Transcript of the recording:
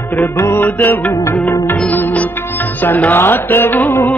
ප්‍රබෝධ වූ සනාථ වූ.